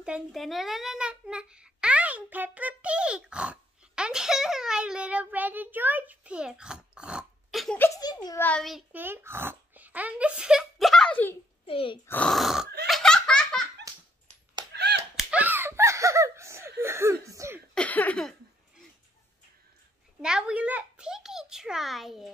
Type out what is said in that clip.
Dun, dun, dun, dun, dun, dun, dun. I'm Peppa Pig. And this is my little brother George Pig. And this is Mommy's pig. And this is Daddy's pig. Now we let Piggy try it.